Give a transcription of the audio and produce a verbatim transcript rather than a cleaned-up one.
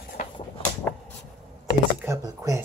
There's a couple of questions.